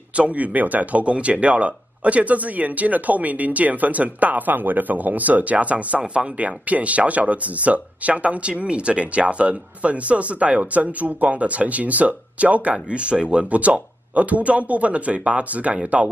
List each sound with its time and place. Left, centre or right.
0.1 s speech: right